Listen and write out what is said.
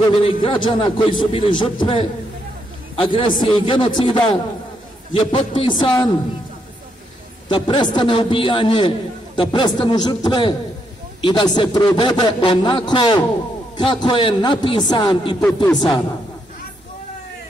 Hercegovine i građana koji su bili žrtve agresije i genocida je potpisan da prestane ubijanje, da prestanu žrtve i da se provede onako kako je napisan i potpisan.